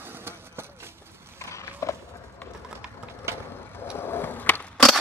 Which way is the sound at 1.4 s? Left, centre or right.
Left.